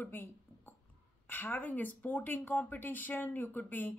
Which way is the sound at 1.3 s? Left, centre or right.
Left.